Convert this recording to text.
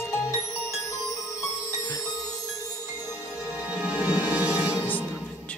It's not.